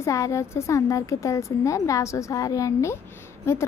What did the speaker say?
శారీ వచ్చేసి అందరికీ తెలిసిందే, బ్రాసో శారీ అండి. విత్.